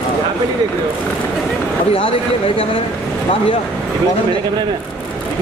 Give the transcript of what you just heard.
यहाँ पे नहीं देख रहे हो? अभी यहाँ देखिए, मेरे कैमरे में। मैम, यहाँ मेरे कैमरे में।